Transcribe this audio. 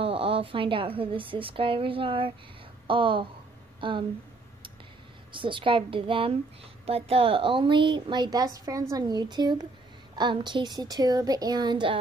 I'll find out who the subscribers are. I'll subscribe to them. But my best friends on YouTube, KCTube and